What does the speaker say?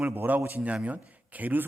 뭐라고 짓냐면 게르손.